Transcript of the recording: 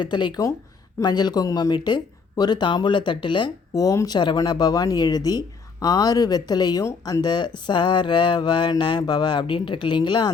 வெத்தலைக்கும் மஞ்சள் குங்குமம் இட்டு ஒரு தாம்பூல தட்டில் ஓம் சரவண பவான் எழுதி 6 வெத்தலையும் அந்த சரவண பவ அப்படின்னு இருக்கு இல்லைங்களா,